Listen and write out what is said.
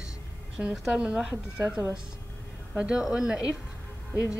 عشان يختار من 1 ل3 بس. بعدها قلنا if و if.